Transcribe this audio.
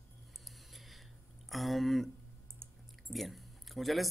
Bien, como ya les